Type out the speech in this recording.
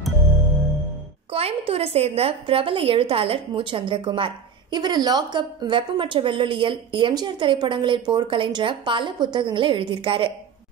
கோயம்புத்தூரை சேர்ந்த பிரபல எழுத்தாளர் மு. சந்திரகுமார். இவர் லாக்அப், வெப்பமற்ற வெள்ளொலியல், எம்ஜிஆர் திரைப்படங்களில் போர்க்கலைன்ற பல புத்தகங்களை எழுதியிருக்காரு.